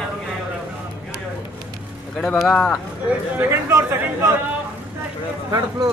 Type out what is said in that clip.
इकडे बघा. Second floor, second floor. Third floor.